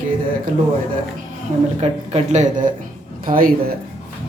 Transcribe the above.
ಇದೆ, ಕಲ್ಲುವ ಇದೆ, ಆಮೇಲೆ ಕಡಲೆ ಇದೆ, ಕಾಯಿ ಇದೆ.